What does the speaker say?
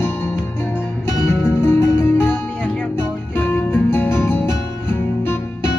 Ahí viene la mía.